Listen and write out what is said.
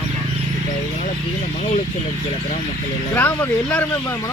இப்போ இதனால் மிகுந்த மன உளைச்சல் இருக்கிற கிராம மக்கள் எல்லாம். கிராம எல்லாருமே மன.